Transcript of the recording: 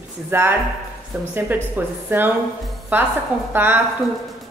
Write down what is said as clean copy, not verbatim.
Precisar, estamos sempre à disposição. Faça contato.